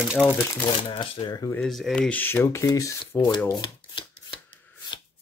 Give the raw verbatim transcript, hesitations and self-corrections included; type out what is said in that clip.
An Elvish Warmaster, who is a showcase foil.